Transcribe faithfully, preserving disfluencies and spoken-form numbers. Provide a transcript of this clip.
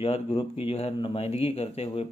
Group की जो है नुमाइंदगी करते हुए।